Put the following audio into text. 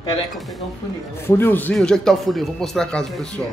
Pera aí que eu vou pegar um funil. Funilzinho, onde é que tá o funil? Vou mostrar a casa pro pessoal.